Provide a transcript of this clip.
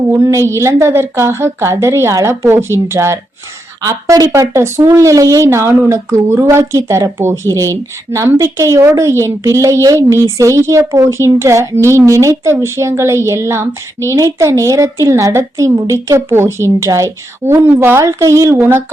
உன்னை இழந்ததற்காக கதறி அழப்போகின்றார். அப்படிப்பட்ட சூழ்நிலையை நான் உனக்கு உருவாக்கி தரப்போகிறேன். நம்பிக்கையோடு என் பிள்ளையே, நீ செய்ய போகின்ற நீ நினைத்த விஷயங்களை எல்லாம் நினைத்த நேரத்தில் நடத்தி முடிக்கப் போகின்றாய். உன் வாழ்க்கையில் உனக்கு.